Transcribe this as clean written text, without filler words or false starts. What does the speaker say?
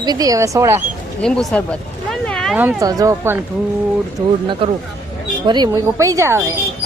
પીધી હવે સોડા, લીંબુ શરબત. આમ તો જો પણ ધૂળ ધૂળ ન કરું ભરી મૂક્યું, પૈ જા હવે.